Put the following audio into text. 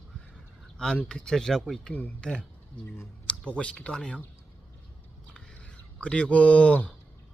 안태철이라고 있긴 있는데 보고 싶기도 하네요. 그리고.